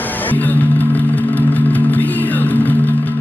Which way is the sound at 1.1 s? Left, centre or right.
Left.